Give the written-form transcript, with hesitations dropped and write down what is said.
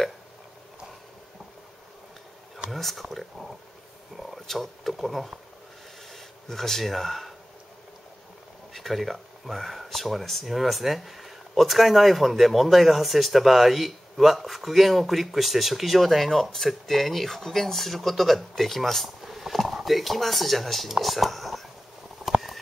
読めますか、これ。もうちょっとこの難しいな、光が。まあしょうがないです。読みますね。お使いの iPhone で問題が発生した場合は、復元をクリックして初期状態の設定に復元することができます。できますじゃなしにさ。